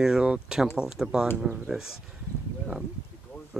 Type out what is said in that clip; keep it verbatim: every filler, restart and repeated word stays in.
Little temple at the bottom of this um,